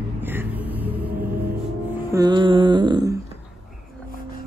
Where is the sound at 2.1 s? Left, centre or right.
Centre.